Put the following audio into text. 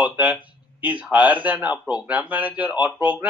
होता है, is higher than a program manager और प्रोग्राम।